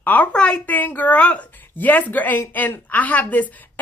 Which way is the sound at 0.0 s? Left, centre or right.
Left.